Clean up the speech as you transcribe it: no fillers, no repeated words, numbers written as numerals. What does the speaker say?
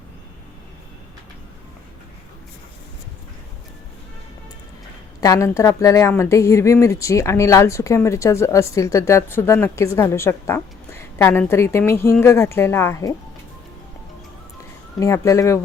त्यानंतर आपल्याला यामध्ये हिरवी मिरची आणि लाल सुक्या मिरच्या जर असतील तर त्यातसुद्धा नक्कीच घालू शकता. त्यानंतर इथे मी हिंग घातलेला आहे आणि आपल्याला.